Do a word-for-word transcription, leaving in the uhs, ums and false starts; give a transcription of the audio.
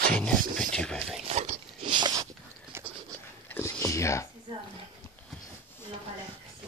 C'est notre petit bébé. Ce qu'il y a? Ces hommes, ils n'ont pas l'air.